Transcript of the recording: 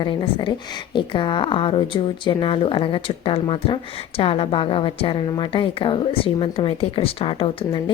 సరే ఇక ఆ రోజు జనాలు అనగా చుట్టాలు మాత్రం చాలా బాగా వచ్చారనమాట. ఇక శ్రీమంతం అయితే ఇక్కడ స్టార్ట్ అవుతుందండి.